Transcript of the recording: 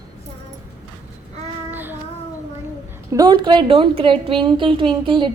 Don't cry, don't cry, twinkle twinkle.